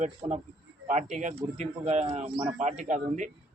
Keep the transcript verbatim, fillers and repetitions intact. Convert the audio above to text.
పెట్టుకున్న పార్టీగా గుర్తింపుగా మన పార్టీకి అది ఉంది.